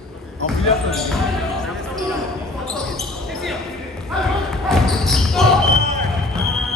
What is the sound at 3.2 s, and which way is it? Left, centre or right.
Basketball bounce, centre.